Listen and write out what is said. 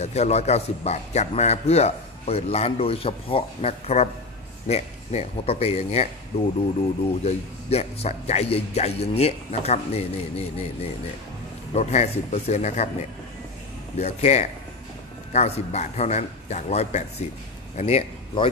แค่ 190 บาท จัดมาเพื่อเปิดร้านโดยเฉพาะนะครับ เนี่ยโฮตาเตะอย่างเงี้ยดู เนี่ยสะใจใหญ่ๆอย่างเงี้ยนะครับนี่ ลด 50% นะครับเนี่ย เหลือแค่ 90 บาทเท่านั้นจาก 180 อันนี้